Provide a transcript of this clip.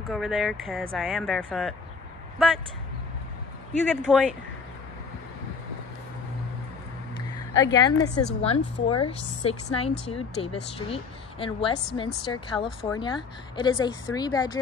Over there because I am barefoot, but you get the point. Again, this is 14692 Davis Street in Westminster, California. It is a 3-bedroom,